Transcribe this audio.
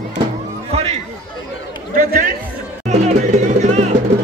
Sorry, जो gents.